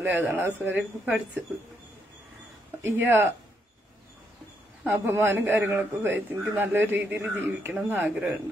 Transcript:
7-ാം class വരെ പഠിച്ചത്. ഈ അപമാനം കാര്യങ്ങളൊക്കെ സഹിച്ച് എനിക്ക് നല്ലൊരു രീതിയിൽ ജീവിക്കണം എന്ന് ആഗ്രഹമുണ്ട്.